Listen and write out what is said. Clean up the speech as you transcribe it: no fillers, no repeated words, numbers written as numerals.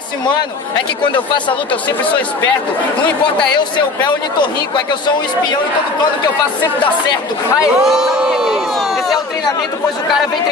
Mano, é que quando eu faço a luta eu sempre sou esperto. Não importa eu ser o pé ou ornitorrinco, é que eu sou um espião e todo plano que eu faço sempre dá certo. Aí, sabe o que é isso? Esse é o treinamento, pois o cara vem.